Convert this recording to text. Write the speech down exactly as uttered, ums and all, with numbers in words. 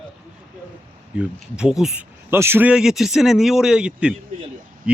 Fokus. La şuraya getirsene, niye oraya gittin? yirmi geliyor.